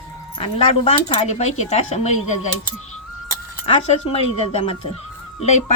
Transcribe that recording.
आणि लाडू बांधता आले पाहिजे तर असं मळी जायचं, असंच मळी जमाचं लय.